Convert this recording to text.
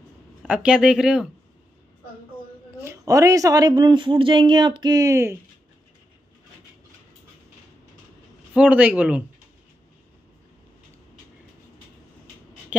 अब क्या देख रहे हो? अरे सारे बलून फूट जाएंगे आपके। फोड़ दो एक बलून।